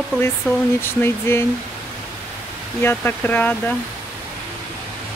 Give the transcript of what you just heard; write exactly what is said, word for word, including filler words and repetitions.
Теплый солнечный день. Я так рада.